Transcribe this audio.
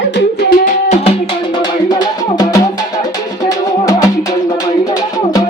కల్పించెను. అధికంగా మహిళలకు భరోసా కల్పించెను. అధికంగా మహిళలకు.